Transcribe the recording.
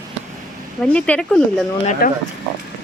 വലിയ തിരക്കൊന്നുമില്ലെന്ന് തോന്നുന്നു കേട്ടോ.